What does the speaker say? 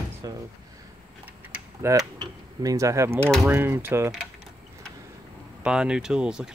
So that means I have more room to buy new tools. Look at